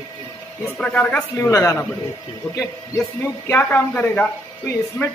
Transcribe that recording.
इस प्रकार का स्लीव लगाना पड़ेगा। ओके, ये स्लीव क्या काम करेगा, तो इसमें।